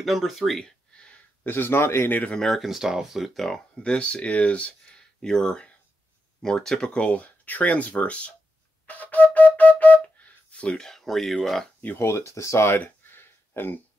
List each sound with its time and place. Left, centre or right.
0.0 s speech: centre
1.4 s speech: left
2.0 s speech: left
2.5 s speech: centre
3.3 s speech: centre
3.8 s speech: left
5.2 s speech: centre
7.1 s speech: left
8.8 s flute: left
10.7 s speech: centre
12.0 s speech: left
12.7 s a sound: left